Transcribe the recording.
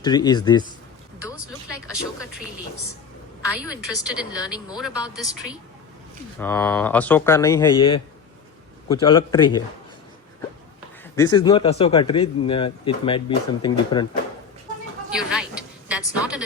Tree is this? Those look like Ashoka tree leaves. Are you interested in learning more about this tree? Ashoka नहीं है, ये कुछ अलग tree है। This is not Ashoka tree, it might be something different. You're right, that's not an